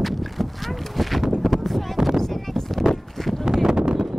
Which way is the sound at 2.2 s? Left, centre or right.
Centre.